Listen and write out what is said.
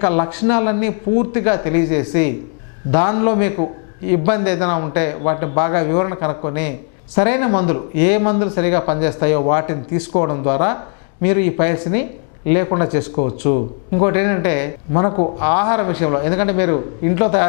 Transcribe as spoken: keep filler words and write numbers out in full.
లక్షణాలన్నీ పూర్తిగా తెలియజేసి దానిలో మీకు ఇబ్బంది ఏదైనా ఉంటే వాటిని బాగా వివరణ కనుక్కొని సరైన మందులు, ఏ మందులు సరిగా పనిచేస్తాయో వాటిని తీసుకోవడం ద్వారా మీరు ఈ పైల్స్ని లేకుండా చేసుకోవచ్చు. ఇంకోటి ఏంటంటే మనకు ఆహారం విషయంలో, ఎందుకంటే మీరు ఇంట్లో తయారు